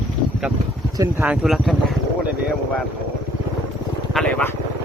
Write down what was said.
กับเส้นทางทุรกันดาร โอ้ในเนี้ยหมู่บ้านโอ้ อะไรวะ